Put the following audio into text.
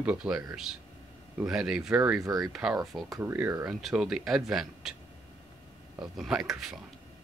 Tuba players who had a very, very powerful career until the advent of the microphone.